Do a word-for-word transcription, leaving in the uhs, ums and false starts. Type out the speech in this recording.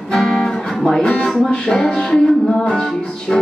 Мои сумасшедшие ночи.